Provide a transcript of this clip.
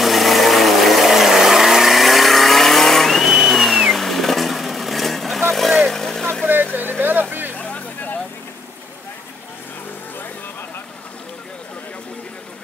Pra frente, tudo na frente, aí, libera a pista.